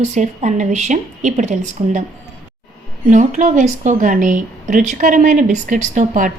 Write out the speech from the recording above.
Safe అన్న విషయం ఇప్పుడు తెలుసుకుందాం. నోట్లో వేసుకోగానే రుచికరమైన బిస్కెట్స్తో పాటు.